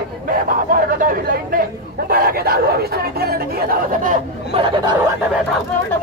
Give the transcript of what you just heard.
මේ මහපාරට ඇවිල්ලා ඉන්නේ. උඹලගේ දරුවෝ විශ්වවිද්‍යාලයට ගිය දවසට උඹලගේ දරුවන්ට මේ ප්‍රශ්න වලට.